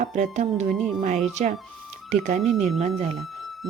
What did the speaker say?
प्रथम ध्वनी मायेच्या ठिकाणी निर्माण झाला.